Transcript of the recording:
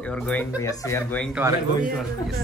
You are going, yes, we are going to Araku.